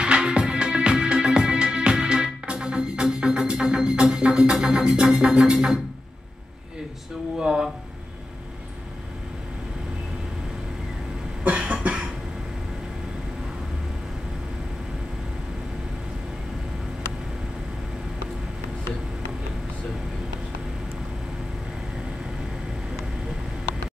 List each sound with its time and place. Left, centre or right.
0.0 s music: centre
7.3 s a sound: centre
11.4 s cough: right